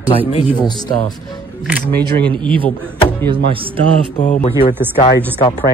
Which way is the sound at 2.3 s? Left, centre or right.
Right.